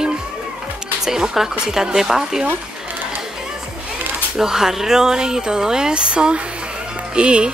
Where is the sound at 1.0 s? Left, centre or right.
Centre.